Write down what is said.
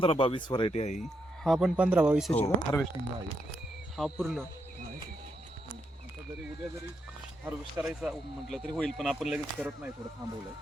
15-22 variety आहे ही. हा पण 15-22 हो, हार्वेस्टिंग आहे. हा पूर्ण. हा, आहे की. आता जरी उद्या जरी हार्वेस्ट करायचा म्हटलं तरी होईल, पण आपण लगेच करत नाही, थोडं थांबवलंय.